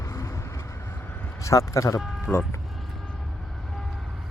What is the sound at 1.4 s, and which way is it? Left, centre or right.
Speech, left.